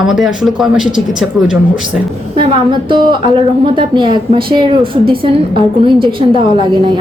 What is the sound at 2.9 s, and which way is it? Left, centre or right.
Speech, right.